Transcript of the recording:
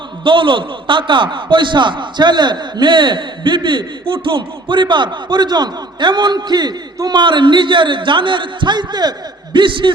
দৌলত, টাকা পয়সা, ছেলে মেয়ে, বিবি, কুটুম, পরিবার পরিজন, এমনকি তোমার নিজের জানের চাইতে বেশি।